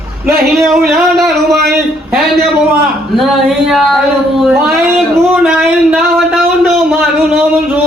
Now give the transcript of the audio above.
નહીં લેવું યાર તારું બાઈક. હે ને બોવા. નહીં આલું. બાઈક હું નાઈ ના બતાવું તો મારું નામ.